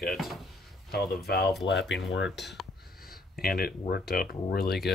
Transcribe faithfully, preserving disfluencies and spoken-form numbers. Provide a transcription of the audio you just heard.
At how the valve lapping worked, and it worked out really good.